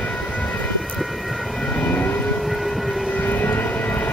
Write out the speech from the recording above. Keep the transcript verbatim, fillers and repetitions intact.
(no speech)